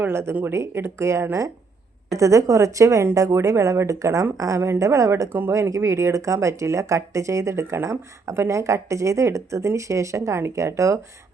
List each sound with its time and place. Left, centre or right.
0.1 s speech: right
5.3 s speech: right
5.5 s speech: right